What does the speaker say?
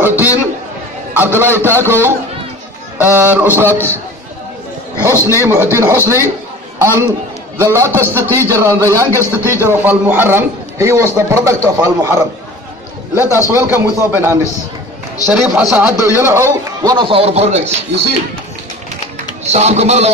Muxudiin Cabdullaahi Taakow, Ustaad Xusni Muxudiin Xusni, and the latest teacher and the youngest teacher of Al-Muharram. He was the product of Al-Muharram. Let us welcome with open hands Sharif Hassan Abdo Yalahow, one of our products. You see, shacabka mar.